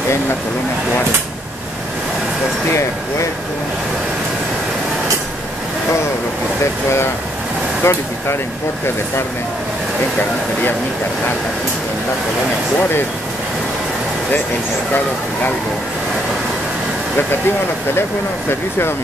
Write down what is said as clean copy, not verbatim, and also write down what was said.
En la colonia Juárez. Costilla de puerco, todo lo que usted pueda solicitar en cortes de carne en Carnicería Mi Carnal, aquí en la colonia Juárez de el Mercado Hidalgo. Repetimos los teléfonos, servicio a domicilio.